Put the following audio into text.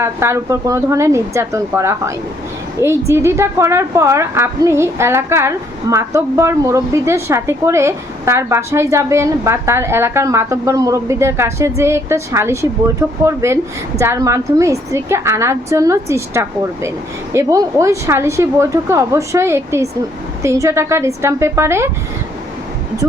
তার উপর কোনো ধরনের নির্যাতন করা হয়নি। এই জিডিটা করার পর আপনি এলাকার মাতব্বর মুরব্বীদের সাথে করে তার বাসায় যাবেন বা তার এলাকার মাতব্বর মুরব্বীদের কাছে যে একটা সালিশি বৈঠক করবেন, যার মাধ্যমে স্ত্রীকে আনার জন্য চেষ্টা করবেন। এবং ওই সালিশি বৈঠকে অবশ্যই একটি 300 টাকার স্টাম্প পেপারে।